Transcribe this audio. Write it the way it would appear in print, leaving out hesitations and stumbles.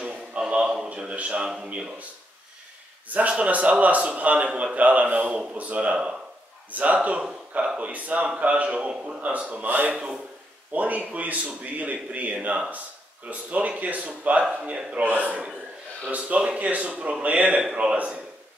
Allahovu dželle milost. Zašto nas Allah subhanahu wa ta'ala na ovo upozorava? Zato, kako i sam kaže u ovom kuranskom ajetu, oni koji su bili prije nas, kroz tolike su patnje prolazili, kroz tolike su probleme prolazili.